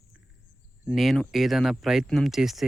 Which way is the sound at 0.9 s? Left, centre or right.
Centre.